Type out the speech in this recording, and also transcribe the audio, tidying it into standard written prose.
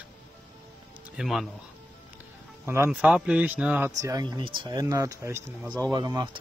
Immer noch. Und dann farblich, ne, hat sich eigentlich nichts verändert, weil ich den immer sauber gemacht